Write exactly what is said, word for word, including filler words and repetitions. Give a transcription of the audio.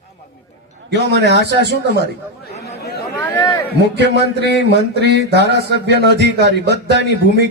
કયો મને, આશા શું તમારી? મુખ્યમંત્રી, મંત્રી, ધારાસભ્ય અને અધિકારી બધાની ભૂમિકા.